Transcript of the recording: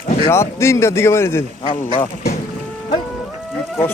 রাত 3টার দিকে বেরিয়েছে। আল্লাহ, কি কষ্ট।